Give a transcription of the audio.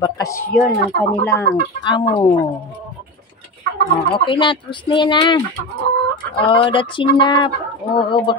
Bakasyon ng kanilang amo. Oh, okay na, tapos na yan ah. Oh, that's enough. Oo,